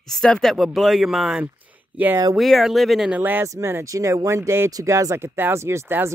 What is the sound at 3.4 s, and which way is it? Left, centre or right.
Speech, right.